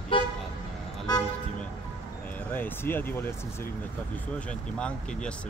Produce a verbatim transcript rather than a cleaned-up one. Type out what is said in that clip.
Alle vittime eh, re sia di volersi inserire nel traffico di stupefacenti, ma anche di essere